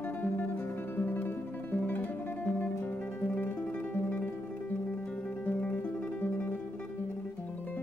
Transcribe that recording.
(no speech)